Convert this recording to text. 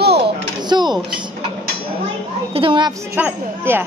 Sauce. They don't have that. Yeah.